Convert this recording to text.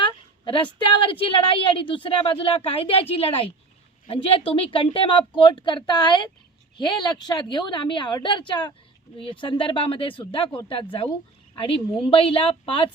रस्त्यावरची लढाई आणि दुसऱ्या बाजूला कायद्याची लढाई, म्हणजे तुम्ही contempt of court करता आहेत हे लक्षात घेऊन आम्ही ऑर्डरच्या संदर्भामध्ये सुद्धा कोर्टात जाऊ आणि मुंबईला 5.